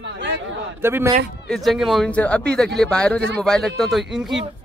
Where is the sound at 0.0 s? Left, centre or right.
Right.